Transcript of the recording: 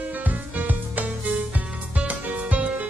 (no speech)